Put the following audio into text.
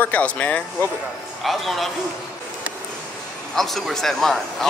Workouts, man. I was going off you. I'm super set mine.